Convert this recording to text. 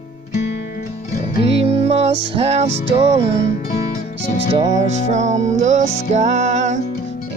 He must have stolen some stars from the sky.